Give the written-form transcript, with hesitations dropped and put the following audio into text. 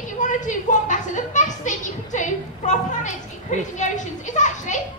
If you want to do one better, the best thing you can do for our planet, including the oceans, is actually